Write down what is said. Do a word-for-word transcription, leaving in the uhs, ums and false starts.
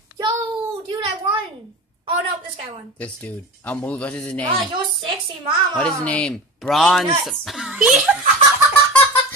Yo, dude, I won. Oh, no, this guy won. This dude. I'll move. What is his name? Oh, you're sexy mama. What is his name? Bronze.